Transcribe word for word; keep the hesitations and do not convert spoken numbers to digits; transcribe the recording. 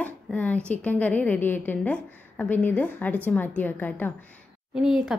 Chicken കറി ready ആയിട്ടുണ്ട്. അപ്പോൾ ഇനി ഇത് അടിച്ച് മാറ്റി വെക്കാം കേട്ടോ. ഇനി ഈ